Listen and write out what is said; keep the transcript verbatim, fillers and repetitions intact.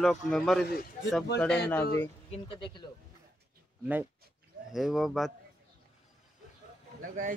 लोग मेंबर भी सब खड़े हैं ना अभी। गिन के देख लो। नहीं है वो बात।